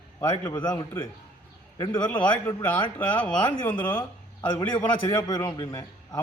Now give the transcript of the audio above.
வாய்க்குள்ள போய் தான் விட்டுரு, 2 விரல வாய்க்குள்ள விட்டு ஆட்டுறா வாந்தி வந்துடும், அது வெளியே போனால் சரியாக போயிடும் அப்படின்னு.